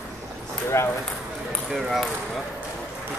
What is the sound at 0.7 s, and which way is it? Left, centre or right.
Speech, left.